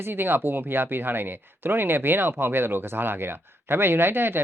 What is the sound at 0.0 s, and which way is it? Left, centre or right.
Speech, right.